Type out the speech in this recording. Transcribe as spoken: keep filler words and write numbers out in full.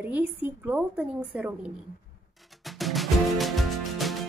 Si Glowtening Serum ini.